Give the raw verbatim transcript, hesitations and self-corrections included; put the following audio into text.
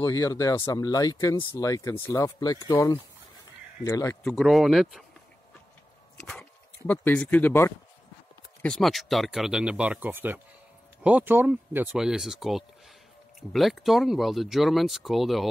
So here there are some lichens. Lichens love blackthorn. They like to grow on it. But basically the bark is much darker than the bark of the hawthorn. That's why this is called blackthorn, while the Germans call the